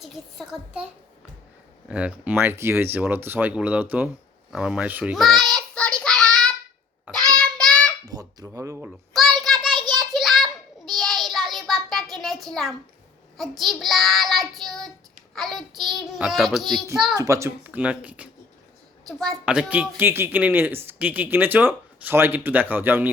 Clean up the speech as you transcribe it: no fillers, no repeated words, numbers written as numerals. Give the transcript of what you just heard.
চিকিৎসা করতে। হ্যাঁ, মায়ের কি হয়েছে বলো তো, সবাইকে বলে দাও তো। আমার মায়ের শরীর খারাপ। মায়ের শরীর খারাপ, তাই আমরা ভদ্রভাবে বলো। কলকাতায় গিয়েছিলাম, দিয়ে এই ললিপপটা কিনেছিলাম। আর জিবলা, লাচু, আলু চিপ, আর তারপর হচ্ছে কি চুপাচুপ না কি? চুপা। আচ্ছা, কি কি কি কিনে নিয়ে, কি কি কিনেছো সবাইকে একটু দেখাও, যাও নিয়ে।